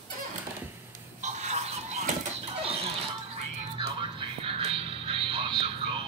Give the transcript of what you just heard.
Green colored fingers. Pots of gold.